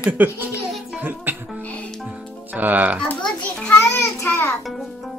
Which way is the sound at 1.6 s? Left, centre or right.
Left.